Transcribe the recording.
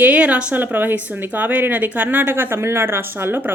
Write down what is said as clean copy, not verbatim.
ఏ ఏ రాష్ట్రాల్లో ప్రవహిస్తుంది? కావేరీ నది కర్ణాటక, తమిళనాడు రాష్ట్రాల్లో.